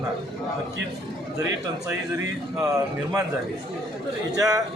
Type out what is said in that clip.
नक्कीच जरी टंचाई जरी निर्माण झाली तर याच्या.